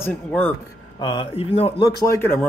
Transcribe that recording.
Doesn't work. Even though it looks like it, I'm